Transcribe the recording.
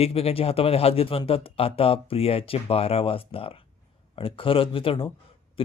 एकमेकांच्या हातामध्ये हात घेत म्हणतात, आता प्रियाचे 12 वाजणार. आणि खरंच मित्रांनो.